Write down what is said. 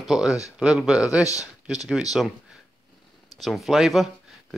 Put a little bit of this just to give it some flavour.